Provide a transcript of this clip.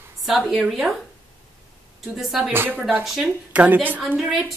Sub-area, to the sub-area production. And then under it,